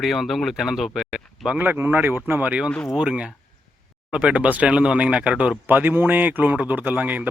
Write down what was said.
அப்படியே வந்து உங்களுக்கு தென்னந்தோப்பு. பங்களாக்கு முன்னாடி ஒட்டின மாதிரியே வந்து ஊருங்க. பேட்டை பஸ் ஸ்டாண்ட்லேருந்து வந்தீங்கன்னா கரெக்டாக ஒரு 13 கிலோமீட்டர் தூரத்தில் தாங்க இந்த.